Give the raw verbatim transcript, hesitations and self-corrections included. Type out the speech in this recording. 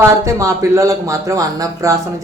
వారితే మా పిల్లలకు మాత్రం అన్నప్రాసన.